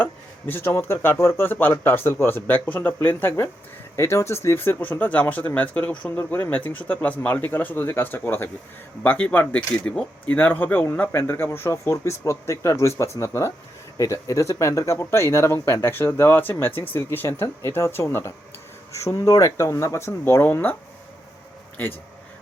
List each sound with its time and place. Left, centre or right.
0.0 s speech: left
3.9 s speech: left; by 6.1 s centre
6.1 s speech: left
18.9 s speech: left